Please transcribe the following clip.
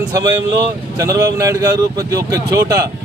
సమయంలో చంద్రబాబు నాయుడు గారు ప్రతి ఒక్క చోట.